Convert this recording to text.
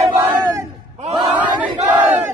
बाहर निकल।